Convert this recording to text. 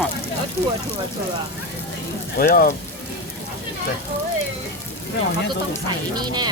แล้วถั่วถั่วถั่ว 我要 เขาจะต้องใส่นี่แน่。